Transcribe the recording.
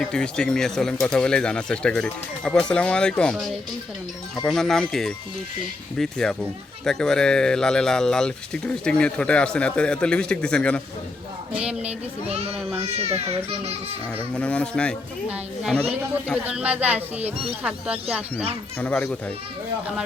Lipstick নিয়ে চলেন কথা বলে জানার চেষ্টা করি। আপু আসসালামু আলাইকুম। ওয়ালাইকুম সালাম ভাই। আপু আপনার নাম কি? বিথি। বিথি আপু, তো একেবারে লালে লাল লাল লিপস্টিক টিপস্টিক নিয়ে ঠোঁটে আসছেন, এত এত লিপস্টিক দিচ্ছেন কেন? ভাই এমনি দিছি ভাই, মনের মানুষের দেখাবার জন্য দিছি। আর মনের মানুষ নাই? নাই নাই বলে তো প্রতিবেদনের মাঝে আসি, একটু থাকতো আর কি আসতাম। আপনার বাড়ি কোথায়? আমার।